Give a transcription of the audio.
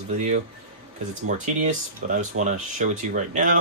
Video because it's more tedious, but I just want to show it to you right now.